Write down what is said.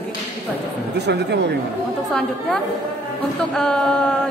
Itu aja. Itu selanjutnya bagaimana? Untuk selanjutnya, untuk